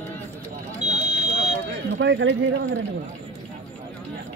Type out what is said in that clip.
ᱱᱚᱝᱠᱟ ᱜᱮ ᱠᱟᱞᱮ ᱛᱟᱦᱮᱸ ᱠᱟᱱᱟ ᱨᱮᱱ।